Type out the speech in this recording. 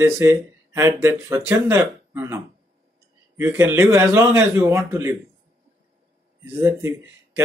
They say, had that Swachhanda Maranam. You can live as long as you want to live. Is that the